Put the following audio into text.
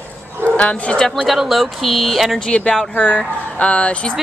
She's definitely got a low-key energy about her. She's been